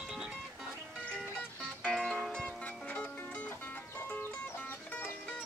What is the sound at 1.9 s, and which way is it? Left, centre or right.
Music, centre.